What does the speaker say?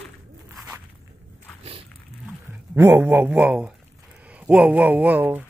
Whoa, whoa, whoa. Whoa, whoa, whoa.